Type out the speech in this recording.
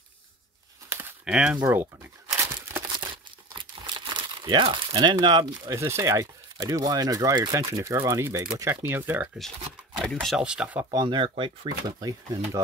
And we're opening. Yeah, and then, as I say, I do want to draw your attention. If you're ever on eBay, go check me out there, because I do sell stuff up on there quite frequently. And